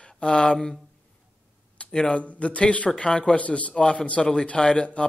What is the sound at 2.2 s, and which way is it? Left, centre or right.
Speech, left.